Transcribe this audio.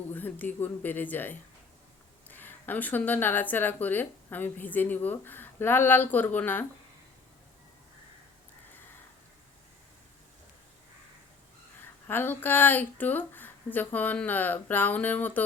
দ্বিগুণ বেড়ে যায়। আমি সুন্দর নাড়াচাড়া করে আমি ভেজে নিব, লাল লাল করব না, হালকা একটু যখন ব্রাউনের মতো।